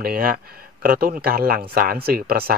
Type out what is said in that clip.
เนื้อ กระตุ้นการหลั่งสารสื่อประสาท